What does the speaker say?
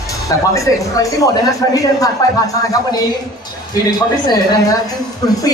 แต่ความพิเศษของเรายังไม่หมดนะฮะใครที่เดินผ่านไปผ่านมาครับวันนี้อีกหนึ่งความพิเศษนะฮะคุณปี